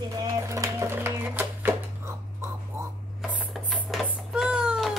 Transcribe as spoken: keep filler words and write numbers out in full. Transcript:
Did I have the nail here? Spoon!